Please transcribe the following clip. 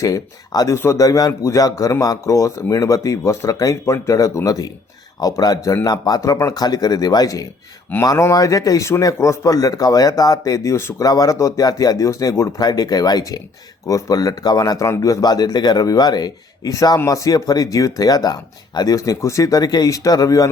છે. આ દિવસો દરમિયાન પૂજા ઘરમાં ક્રોસ, મીણબત્તી, વસ્ત્ર કંઈ જ પણ ચઢતું નથી. આ ઉપરાંત જળના પાત્ર પણ ખાલી કરી દેવાય છે. માનવામાં આવે છે કે ઈસુને ક્રોસ પર લટકાવાયા હતા તે દિવસ શુક્રવાર હતો, ત્યારથી આ દિવસને ગુડ ફ્રાઇડે કહેવાય છે. ક્રોસ પર લટકાવવાના 3 દિવસ બાદ, એટલે કે રવિવારે, ઈસા મસીહ ફરી જીવિત થયા હતા. આ દિવસની ખુશી તરીકે ઈસ્ટર રવિવાર.